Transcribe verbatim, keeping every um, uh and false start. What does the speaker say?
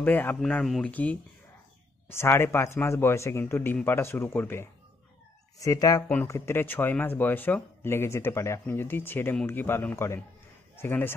তবে আপনার মুরগি সাড়ে পাঁচ মাস বয়সে কিন্তু ডিম পাড়া শুরু করবে। সেটা কোনো ক্ষেত্রে ছয় মাস বয়সও লেগে যেতে পারে আপনি যদি ছেড়ে মুরগি পালন করেন। সেখানে।